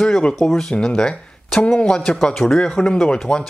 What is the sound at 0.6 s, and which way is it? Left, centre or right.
Speech, centre.